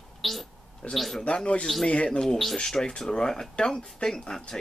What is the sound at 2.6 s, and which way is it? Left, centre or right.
Speech, centre.